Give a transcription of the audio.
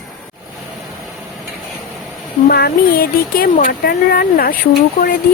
মামি এদিকে মাটন রান্না শুরু করে।